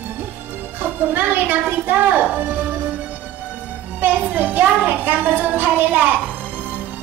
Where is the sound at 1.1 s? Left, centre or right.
Right.